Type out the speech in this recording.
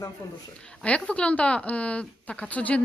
Nam funduszy. A jak wygląda taka codzienna